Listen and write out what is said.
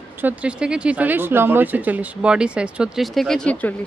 36 থেকে 46, লম্বা 46, body size 36 থেকে 46।